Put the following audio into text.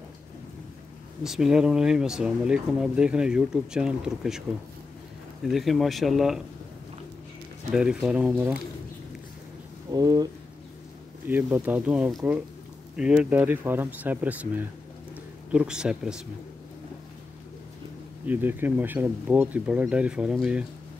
बिस्मिल्लाहिर्रहमानिर्रहीम, अस्सलाम वालेकुम। आप देख रहे हैं यूट्यूब चैनल तुर्किश को। ये देखें माशाअल्लाह डेयरी फार्म हमारा। और ये बता दूं आपको, ये डेयरी फार्म साइप्रस में है, तुर्क साइप्रस में। ये देखें माशाअल्लाह बहुत ही बड़ा डेयरी फार्म है ये।